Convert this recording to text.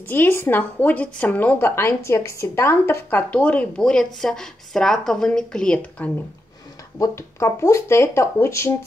Здесь находится много антиоксидантов, которые борются с раковыми клетками. Вот капуста — это очень